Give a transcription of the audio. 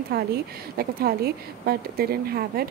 Thali, like a thali, but they didn't have it.